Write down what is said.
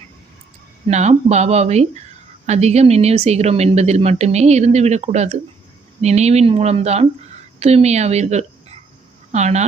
நாம் பாபாவை அதிகம் நினைவு செய்கிறோம் என்பதில் மட்டுமே இருந்துவிடக்கூடாது. நினைவின் மூலம்தான் தூய்மையாவீர்கள். ஆனால்.